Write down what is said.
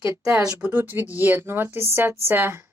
Теж будуть від'єднуватися. Це